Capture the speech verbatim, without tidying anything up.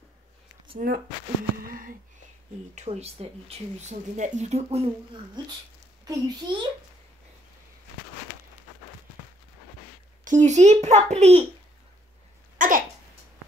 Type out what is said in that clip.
It's not a choice that you choose something that you don't want to watch. Can you see? Can you see properly? Okay.